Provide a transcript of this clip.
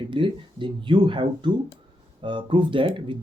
Then you have to prove that with.